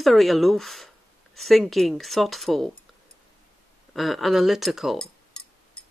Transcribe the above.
Very aloof, thinking, thoughtful, analytical.